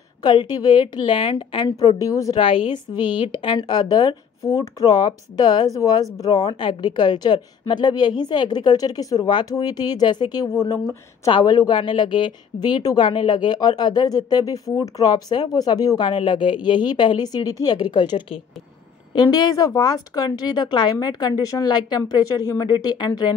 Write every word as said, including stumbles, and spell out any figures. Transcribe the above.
Cultivate land and produce rice, wheat and other food crops. Thus was born agriculture. मतलब यहीं से agriculture की शुरुआत हुई थी, जैसे कि वो लोग चावल उगाने लगे, वीट उगाने लगे और अदर जितने भी फूड क्रॉप्स हैं वो सभी उगाने लगे। यही पहली सीढ़ी थी एग्रीकल्चर की। India is a vast country. The climate condition like temperature, humidity and rain.